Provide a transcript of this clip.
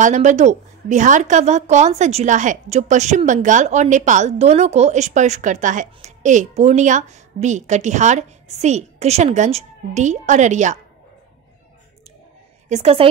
सवाल नंबर 2, बिहार का वह कौन सा जिला है जो पश्चिम बंगाल और नेपाल दोनों को स्पर्श करता है? A Purnia, B Katihar, C Kishanganj, D Araria. इसका सही